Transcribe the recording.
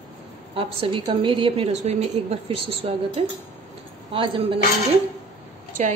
आप सभी का मेरी अपनी रसोई में एक बार फिर से स्वागत है। आज हम बनाएंगे चाय।